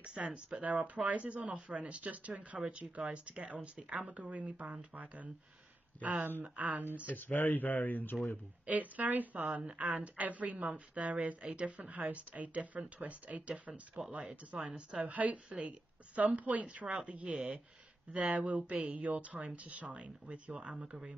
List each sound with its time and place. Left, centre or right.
0.0 s a sound: right
0.6 s a woman's voice: right
7.1 s speech: left
8.6 s a woman's voice: right
14.6 s a woman's voice: centre
15.0 s speech: right